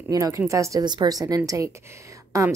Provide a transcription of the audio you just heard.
confess to this person and take